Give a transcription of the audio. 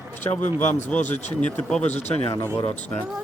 Chciałbym Wam złożyć nietypowe życzenia noworoczne.